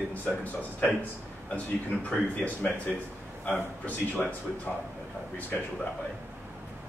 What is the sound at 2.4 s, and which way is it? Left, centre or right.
Speech, left.